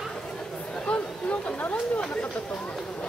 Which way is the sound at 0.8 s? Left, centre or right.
Left.